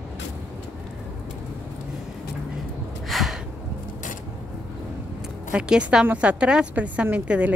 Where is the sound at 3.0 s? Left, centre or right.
Centre.